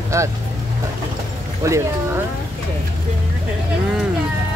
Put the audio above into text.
Ah. Boleh boleh. Ha?